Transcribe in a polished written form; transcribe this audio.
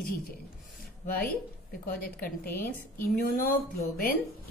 Why? Because it contains immunoglobulin.